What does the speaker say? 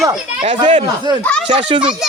ইয়াসিন, শেষ সুযোগ।